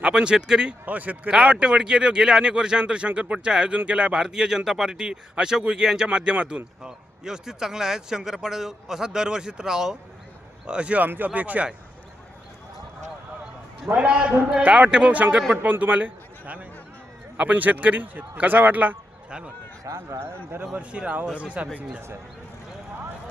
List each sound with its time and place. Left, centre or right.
0.1 s speech: centre
0.9 s speech: right
13.9 s a man's voice: centre
19.8 s speech: right
20.1 s a man's voice: right
20.7 s speech: right